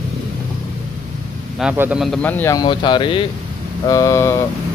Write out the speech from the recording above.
Nah, buat teman-teman yang mau cari.